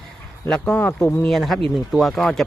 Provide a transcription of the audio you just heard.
แล้วก็ตัวเมียนะครับอีกหนึ่งตัวก็จะ